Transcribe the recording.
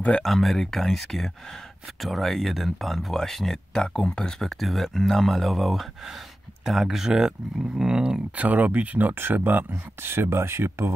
Amerykańskie. Wczoraj jeden pan właśnie taką perspektywę namalował. Także co robić? No trzeba się powoli.